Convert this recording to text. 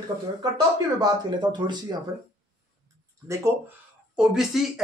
Cut off की मैं बात कर लेता हूँ थोड़ी सी यहाँ पर। देखो OBC,